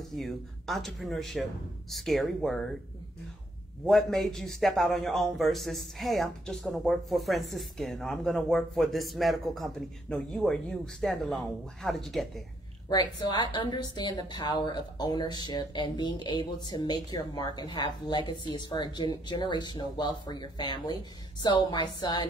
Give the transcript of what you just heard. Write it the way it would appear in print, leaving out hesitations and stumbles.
You, entrepreneurship, scary word. What made you step out on your own versus, hey, I'm just going to work for Franciscan or I'm going to work for this medical company? No, you are you, standalone. How did you get there? Right. So I understand the power of ownership and being able to make your mark and have legacy as far as generational wealth for your family. So my son